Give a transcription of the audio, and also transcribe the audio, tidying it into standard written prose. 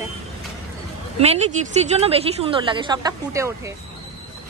Mainly জিপসির জন্য বেশি সুন্দর লাগে, সবটা ফুটে ওঠে।